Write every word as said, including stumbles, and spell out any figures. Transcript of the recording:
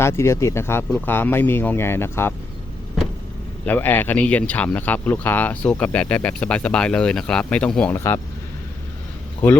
ตาร์ททีเดียวติดนะครับคุณลูกค้าไม่มีงอแงนะครับ แล้วแอร์คันนี้เย็นฉ่ำนะครับคุณลูกค้าสู้กับแดดได้แบบสบายๆเลยนะครับ ไม่ต้องห่วงนะครับ คุณ